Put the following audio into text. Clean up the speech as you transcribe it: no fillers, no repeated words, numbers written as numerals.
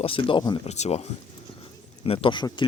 Досить довго не працював. Не то, що кілька.